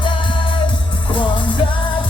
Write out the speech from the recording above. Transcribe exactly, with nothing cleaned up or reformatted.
ความรัก